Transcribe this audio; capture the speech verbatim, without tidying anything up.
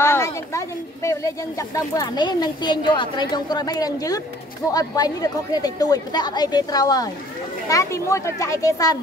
ណាយើងដើរយើងពេលវេលាយើងចាប់ដើមធ្វើអានេះនឹងទាញយកអាក្រែងចុងក្រោយមកយើងយឺតធ្វើឲ្យប្រវែងនេះវាខុសគ្នាតិចតួចប៉ុន្តែអត់អីទេត្រូវហើយតែទីមួយត្រូវចាក់អីគេសិន។